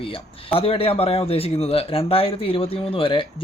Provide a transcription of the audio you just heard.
ചെയ്യാം. ആദ്യമായിട്ട് ഞാൻ പറയാൻ ഉദ്ദേശിക്കുന്നത് 2023 വരെ.